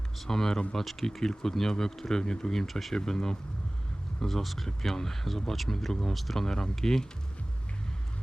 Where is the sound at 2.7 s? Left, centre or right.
Centre.